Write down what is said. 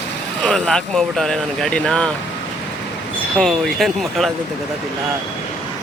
Lock ಮಾಡ್ಬಿಟ್ಟವ್ರೆ ನನ್ನ ಗಾಡಿನ. So ಏನು ಮಾಡೋದು ಅಂತ ಗೊತ್ತಾಗ್ತಿಲ್ಲ.